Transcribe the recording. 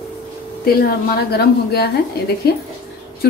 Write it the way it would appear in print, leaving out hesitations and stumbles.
तेल हमारा गर्म हो गया है, ये देखिए।